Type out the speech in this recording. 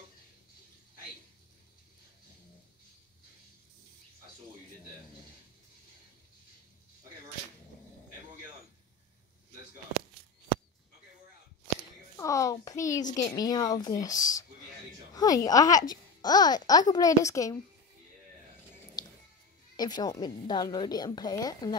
Hey! I saw what you did there. Okay, we're in. Everyone get on. Let's go. Okay, we're out. Oh, please get me out of this. Hey, I could play this game. Yeah. If you want me to download it and play it, and let